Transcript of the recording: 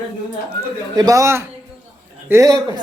ए बाबा, ए.